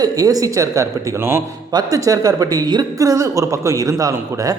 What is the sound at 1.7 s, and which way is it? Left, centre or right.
A man's voice, right.